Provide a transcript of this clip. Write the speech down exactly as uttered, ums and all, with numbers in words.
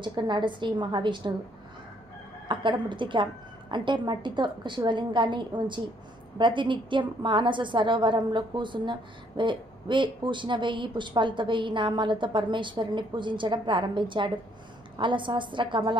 ఎంచుకున్నాడు శ్రీ మహావిష్ణువు. అక్కడ మృతిక అంటే మట్టితో ఒక శివలింగాన్ని ఉంచి ప్రతినిత్యం మానస సరోవరంలో కూసున్న వే వే పూసిన వెయ్యి పుష్పాలతో వెయ్యి నామాలతో పరమేశ్వరుని పూజించడం ప్రారంభించాడు. అలా సహస్ర కమల.